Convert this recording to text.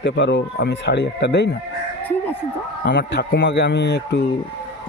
পারো, আমি শাড়ি একটা দেই না? ঠিক আছে তো। আমার ঠাকুমাকে আমি একটু।